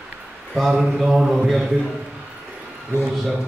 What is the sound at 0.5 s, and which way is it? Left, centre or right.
A man's voice, centre.